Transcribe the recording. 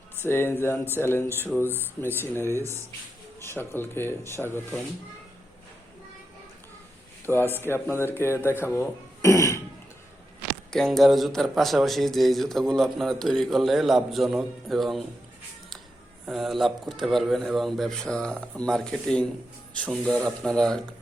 Change and challenge shoes machineries সকলকে স্বাগতম। তো আজকে আপনাদেরকে দেখাবো ক্যাঙ্গারু জুতার পাশাপাশি যে জুতাগুলো আপনারা তৈরি করলে লাভজনক এবং লাভ করতে পারবেন এবং ব্যবসা মার্কেটিং সুন্দর আপনারা।